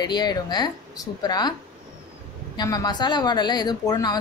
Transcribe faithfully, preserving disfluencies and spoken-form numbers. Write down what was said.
Ready ஆகிடுங்க சூப்பராக. நம்ம மசாலா வாடெல்லாம் எதுவும் போடணும்னு அவசியம்.